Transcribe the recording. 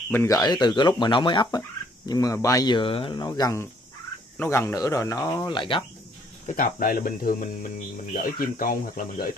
Mình gửi từ cái lúc mà nó mới ấp á, nhưng mà bây giờ nó gần nữa rồi nó lại gấp. Cái cặp đây là bình thường mình gửi chim con hoặc là mình gửi.